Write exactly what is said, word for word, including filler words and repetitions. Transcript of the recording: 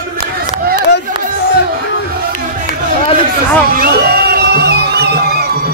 يعطيك الصحة.